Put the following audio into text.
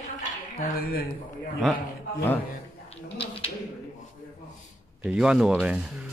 那得1万多呗。